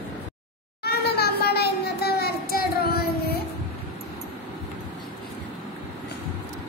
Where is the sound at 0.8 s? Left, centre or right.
Left.